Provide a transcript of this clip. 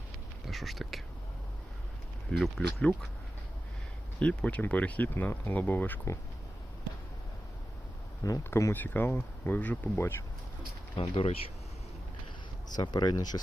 Та що ж таке? Люк-люк-люк. І потім перехід на лобове шкло. Ну, кому цікаво, ви вже побачили. А, до речі, ця передня частина.